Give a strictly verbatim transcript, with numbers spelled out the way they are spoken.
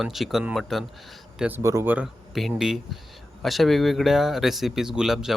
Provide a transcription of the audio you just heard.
Chicken, mutton, त्याचबरोबर भेंडी अशा वेगवेगळ्या रेसिपीज, गुलाबजामुन.